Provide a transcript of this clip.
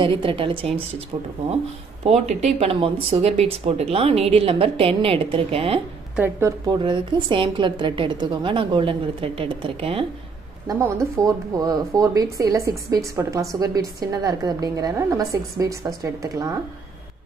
Zari த்ரெட்டால் chain stitch போட்டிருக்கோம். போட்டுட்டு இப்போ நம்ம வந்து சுகர் பீட்ஸ் போட்டுக்கலாம். நீடில் நம்பர் 10 எடுத்திருக்கேன். த்ரெட் ஒர்க் போடுறதுக்கு same colour thread எடுத்துக்கோங்க. நான் golden colour thread எடுத்திருக்கேன். நம்ம வந்து 4 பீட்ஸ் இல்லை 6 பீட்ஸ் போட்டுக்கலாம். சுகர் பீட்ஸ் சின்னதாக இருக்குது அப்படிங்கிறனால நம்ம 6 பீட்ஸ் ஃபஸ்ட் எடுத்துக்கலாம்.